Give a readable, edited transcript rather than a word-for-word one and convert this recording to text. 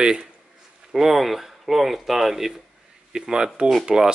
Long, long time if my bulb.